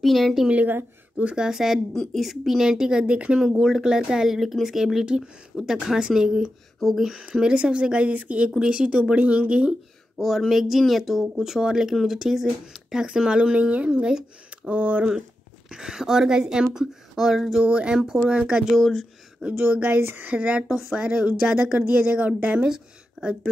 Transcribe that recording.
P90 मिलेगा तो उसका शायद इस P90 का देखने में गोल्ड कलर का है, लेकिन इसकी एबिलिटी उतना खास नहीं होगी मेरे हिसाब से गाइस। इसकी एक्यूरेसी तो बढ़ेंगी ही और मैगजीन या तो कुछ और, लेकिन मुझे ठीक से ठाक से मालूम नहीं है गाइस। और गाइस एम और जो M41 का जो guys rate of fire है ज़्यादा कर दिया जाएगा और डैमेज।